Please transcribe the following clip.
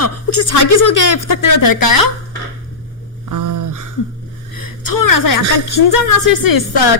혹시 자기소개 부탁드려도 될까요? 아, 처음이라서 약간 긴장하실 수 있어요.